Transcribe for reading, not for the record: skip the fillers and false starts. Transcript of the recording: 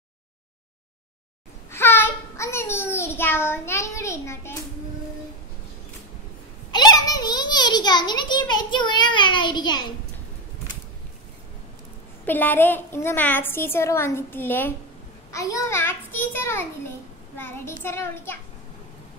Hi, ഒന്ന് നീങ്ങിയിരിക്കാവോ? ഞാനും കൂടെ ഇരുന്നോട്ടെ. അല്ലേ, ഒന്ന് നീങ്ങിയിരിക്കാവോ? നിനക്ക് ഈ ബെഞ്ച് മുഴുവൻ വേണോ ഇരിക്കാൻ? പിള്ളേരെ, ഇന്ന് മാത്സ് ടീച്ചർ വന്നിട്ടില്ലേ? അയ്യോ, മാത്സ് ടീച്ചർ വന്നില്ലേ? വേറെ ടീച്ചറെ വിളിക്കാം.